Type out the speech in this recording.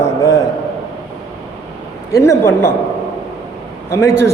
என்ன பண்ணலாம்? அமைச்சர்.